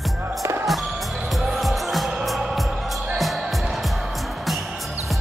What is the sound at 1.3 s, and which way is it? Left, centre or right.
Music, centre.